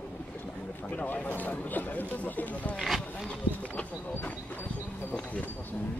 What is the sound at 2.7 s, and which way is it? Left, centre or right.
Speech, centre.